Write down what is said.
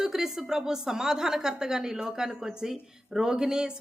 క్రీస్తు ప్రభు సమాధానకర్తగా నీ లోకానికి వచ్చి రోగిని